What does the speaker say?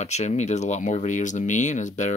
Watch him. He does a lot more videos than me and is better.